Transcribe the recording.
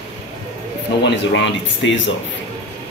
If no one is around, it stays off.